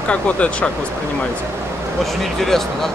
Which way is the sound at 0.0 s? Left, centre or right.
Centre.